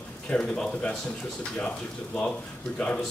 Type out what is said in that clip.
caring about the best interests of the object of love, regardless